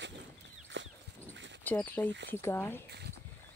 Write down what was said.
चर रही थी गाय।